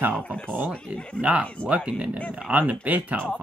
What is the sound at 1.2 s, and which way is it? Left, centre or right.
Speech, right.